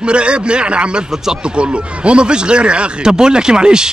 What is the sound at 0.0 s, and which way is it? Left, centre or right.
Speech, right.